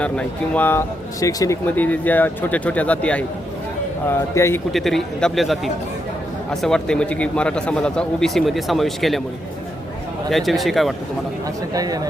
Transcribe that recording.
नाही किंवा शैक्षणिकमध्ये ज्या छोट्या छोट्या जाती आहेत त्याही कुठेतरी दबल्या जातील असं वाटतंय, म्हणजे की मराठा समाजाचा OBCमध्ये समावेश केल्यामुळे याच्याविषयी काय वाटतं तुम्हाला? असं काही नाही.